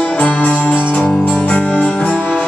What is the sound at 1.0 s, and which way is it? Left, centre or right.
Music, centre.